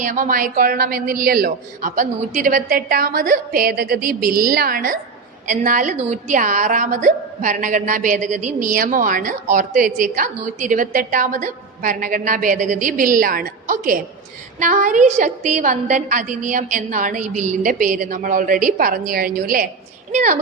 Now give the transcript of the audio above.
നിയമമായിക്കൊള്ളണമെന്നില്ലല്ലോ. അപ്പം 128-ാമത് ഭേദഗതി ബില്ലാണ്, എന്നാൽ 106-ാമത് ഭരണഘടനാ ഭേദഗതി നിയമമാണ്. ഓർത്ത് വെച്ചേക്കാം, 128-ാമത് ഭരണഘടനാ ഭേദഗതി ബില്ലാണ്. ഓക്കെ, നാരി ശക്തി വന്ദൻ അധിനിയം എന്നാണ് ഈ ബില്ലിന്റെ പേര്. നമ്മൾ ഓൾറെഡി പറഞ്ഞു കഴിഞ്ഞു അല്ലേ. ഇനി നമുക്ക്